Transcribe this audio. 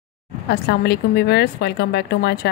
अस्सलाम वालेकुम viewers, welcome back to my channel.